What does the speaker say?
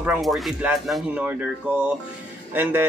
Sobrang worth it lahat ng in-order ko. And then,